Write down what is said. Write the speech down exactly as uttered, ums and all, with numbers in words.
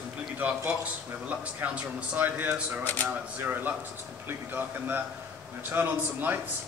Completely dark box. We have a lux counter on the side here, so right now it's zero lux, it's completely dark in there. I'm going to turn on some lights.